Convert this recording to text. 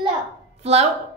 Float. Float?